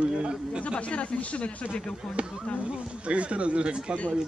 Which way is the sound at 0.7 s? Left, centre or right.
Left.